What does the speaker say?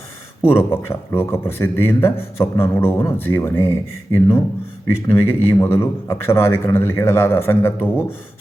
ಪೂರ್ವಪಕ್ಷ: ಲೋಕಪ್ರಸಿದ್ಧಿಯಿಂದ ಸ್ವಪ್ನ ನೋಡುವವನು ಜೀವನೇ. ಇನ್ನು ವಿಷ್ಣುವಿಗೆ ಈ ಮೊದಲು ಅಕ್ಷರಾಧಿಕರಣದಲ್ಲಿ ಹೇಳಲಾದ ಅಸಂಗತ್ವವು.